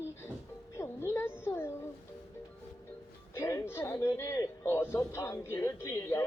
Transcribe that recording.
병이 났어요. 괜찮으니 어서 방귀를 뀌렴.